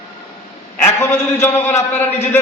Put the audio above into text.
এখনো যদি জনগণ আপনারা নিজেদের